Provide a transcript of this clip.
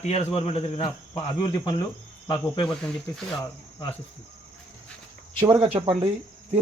TRS గవర్నమెంట్లో జరిగిన అభివృద్ధి పనులు మాకు ఉపయోగపడుతుందని చెప్పేసి ఆశిస్తుంది. చివరిగా చెప్పండి.